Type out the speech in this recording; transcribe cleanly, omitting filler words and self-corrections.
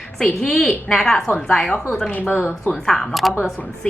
สีที่แน็กอะสนใจก็คือจะมีเบอร์ 03 แล้วก็เบอร์